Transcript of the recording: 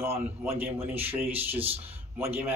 On one game winning streaks, just one game at